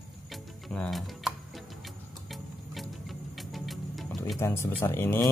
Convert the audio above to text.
Nah, untuk ikan sebesar ini